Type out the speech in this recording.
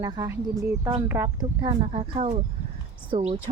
นะคะ ยินดีต้อนรับทุกท่านนะคะ เข้า สู่ช่อง